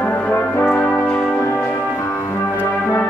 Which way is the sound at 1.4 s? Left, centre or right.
Left.